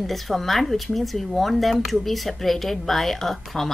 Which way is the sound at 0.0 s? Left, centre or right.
Centre.